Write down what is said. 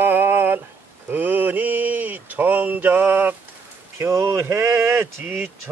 근이 정작 표해지천.